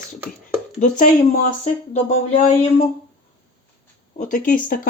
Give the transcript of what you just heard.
Собі. До цієї маси додаємо отакий стакан.